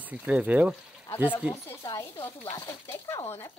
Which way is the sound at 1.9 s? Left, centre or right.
Left.